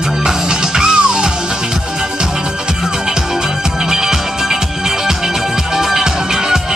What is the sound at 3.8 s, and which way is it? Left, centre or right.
Music, centre.